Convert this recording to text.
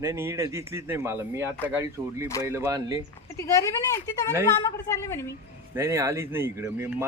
नाही नाही, इकडे दिसलीच नाही मला. मी आता गाडी सोडली, बैल बांधली. ती गरीबी नाही तिथं म्हणे. नाही. मामाकडे चालले म्हणे मी. नाही नाही, आलीच नाही इकडं मी.